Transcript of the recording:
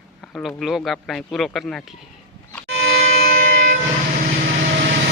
હાલો, vlog આપણે અહીં પૂરો કરી નાખીએ.